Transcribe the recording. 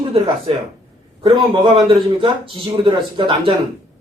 들어갔어요. 그러면 뭐가 만들어집니까? 지식으로 들어갔으니까 남자는.